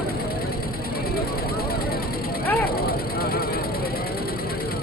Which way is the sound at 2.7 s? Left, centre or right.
Left.